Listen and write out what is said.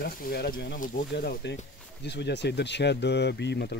दरख्त वगैरह जो है ना वो बहुत ज़्यादा होते हैं, जिस वजह से इधर शहद भी मतलब।